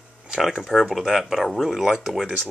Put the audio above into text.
Kind of comparable to that, but I really like the way this